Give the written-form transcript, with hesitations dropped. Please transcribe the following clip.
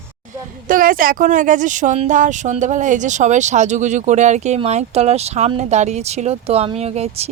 তো গাইস এখন হয়ে গেছে সন্ধ্যা, আর সন্ধ্যাবেলা এই যে সবাই সাজুগুজু করে আর কি মাইক তলার সামনে দাঁড়িয়েছিল, তো আমিও গেছি।